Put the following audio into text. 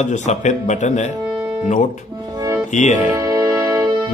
जो सफ़ेद बटन है नोट ये है।